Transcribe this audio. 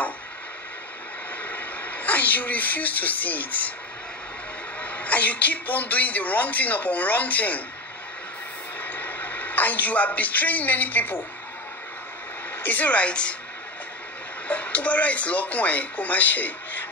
And you refuse to see it. And you keep on doing the wrong thing upon wrong thing. And you are betraying many people. Is it right? Tó bá right lọ́kùn ẹ̀, kó má ṣe.